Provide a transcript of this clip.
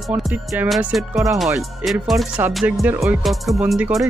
একটি camera set করা হয়। এরপর সাবজেক্টদের ওই কক্ষে বন্দি করে।